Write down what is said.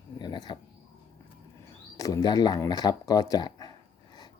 เนี่ยนะครับ ส่วนด้านหลังนะครับก็จะ